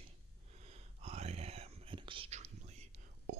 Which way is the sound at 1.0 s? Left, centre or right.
Right.